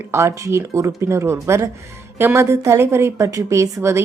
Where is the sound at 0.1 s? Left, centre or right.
Right.